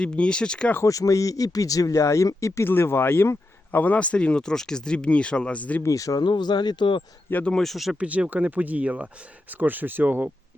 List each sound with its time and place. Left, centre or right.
0.0 s speech: centre
0.9 s speech: left
2.6 s speech: left
5.8 s speech: left
6.2 s speech: left
7.6 s speech: centre
7.9 s speech: centre